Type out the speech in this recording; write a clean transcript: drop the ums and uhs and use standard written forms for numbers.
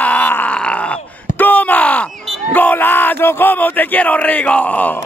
¡Toma! ¡Golazo! ¡Cómo te quiero, Rigo!